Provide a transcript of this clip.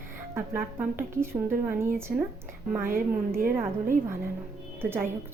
আর প্ল্যাটফর্মটা কি সুন্দর বানিয়েছে না, মায়ের মন্দিরের আদলেই বানানো। তো যাই হোক।